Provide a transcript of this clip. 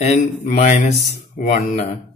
n minus 1.